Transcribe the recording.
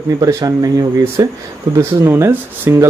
इतनी परेशानी नहीं होगी इससे। तो this is known as single।